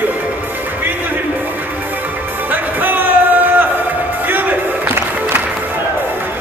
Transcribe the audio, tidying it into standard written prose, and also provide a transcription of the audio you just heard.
ミッドフィルダー滝川夢。